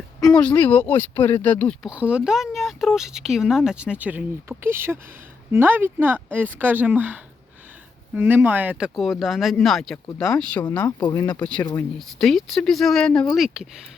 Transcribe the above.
Можливо, ось передадуть похолодання трошечки, і вона почне червоніти. Поки що навіть, скажімо, немає такого, да, натяку, да, що вона повинна почервоніти. Стоїть собі зелена, великі.